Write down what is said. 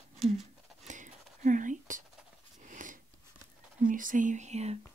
Hmm. Right. And you say you hear